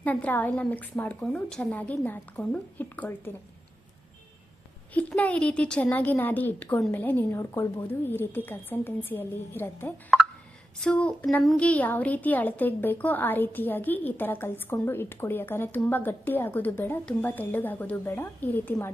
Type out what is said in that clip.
ನಂತರ ಆಯಿಲ್ನ ಮಿಕ್ಸ್ ಮಾಡಿಕೊಂಡು ಚೆನ್ನಾಗಿ ನಾದ್ಕೊಂಡು ಇಟ್ಕೊಳ್ತೀನಿ. ಹಿಟ್ಟನ್ನ ಈ ರೀತಿ ಚೆನ್ನಾಗಿ ನಾದಿ ಇಟ್ಕೊಂಡ್ಮೇಲೆ ನೀವು ನೋಡ್ಕೊಳ್ಬೋದು, ಈ ರೀತಿ ಕನ್ಸಿಸ್ಟೆನ್ಸಿಯಲ್ಲಿ ಇರುತ್ತೆ. ಸೊ ನಮಗೆ ಯಾವ ರೀತಿ ಅಳತೆಗೆ ಬೇಕೋ ಆ ರೀತಿಯಾಗಿ ಈ ಥರ ಕಲಿಸ್ಕೊಂಡು ಇಟ್ಕೊಳ್ಳಿ. ಯಾಕಂದರೆ ತುಂಬ ಗಟ್ಟಿ ಆಗೋದು ಬೇಡ, ತುಂಬ ತೆಳ್ಳಗಾಗೋದು ಬೇಡ. ಈ ರೀತಿ.